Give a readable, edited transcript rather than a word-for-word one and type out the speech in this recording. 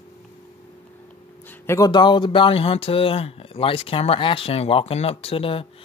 Here go Dog the Bounty Hunter. Lights, camera, action. Walking up to the